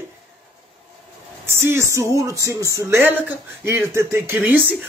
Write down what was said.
Tsisy olo tsy misolelaka iry tete kirisy.